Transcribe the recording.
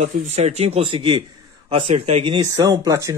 Tudo certinho, consegui acertar a ignição, platinar.